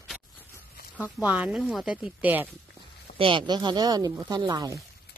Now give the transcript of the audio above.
ผักหวานมันหัวแต่ติแตก แตกเด้อค่ะเด้อ นี่บ่ทันหลาย